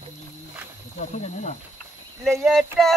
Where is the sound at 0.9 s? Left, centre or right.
Left.